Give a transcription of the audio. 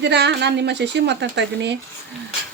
ಇದ್ದೀರಾ? ನಾನು ನಿಮ್ಮ ಶಶಿ ಮಾತಾಡ್ತಾ ಇದ್ದೀನಿ.